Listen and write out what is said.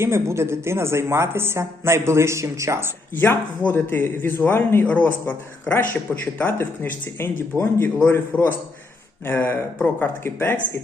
Буде дитина займатися найближчим часом. Як вводити візуальний розклад? Краще почитати в книжці Енді Бонді Лорі Фрост про картки PECS. І